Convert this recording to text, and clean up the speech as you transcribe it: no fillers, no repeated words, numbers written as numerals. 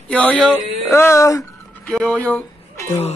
Yo yo. Yo yo.